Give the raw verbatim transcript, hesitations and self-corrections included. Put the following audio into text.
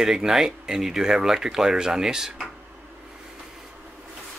Hit ignite, and you do have electric lighters on these.